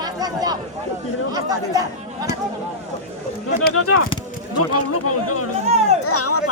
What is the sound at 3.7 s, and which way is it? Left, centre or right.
Speech, left.